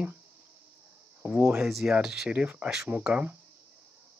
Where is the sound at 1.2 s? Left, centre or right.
Right.